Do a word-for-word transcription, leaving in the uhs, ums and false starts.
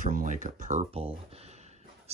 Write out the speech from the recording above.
From like a purple.